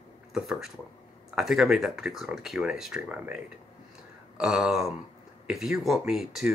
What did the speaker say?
The first one. I think I made that pretty clear on the Q&A stream I made. If you want me to